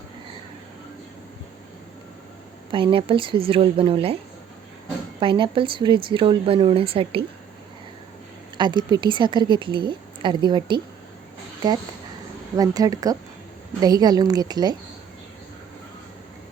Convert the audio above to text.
Pineapple Swiss role बनवला आहे. Pineapple Swiss role बनवण्यासाठी आधी पिठी साखर घेतली आहे अर्धी वाटी, त्यात 1/3 कप दही घालून घेतलं आहे.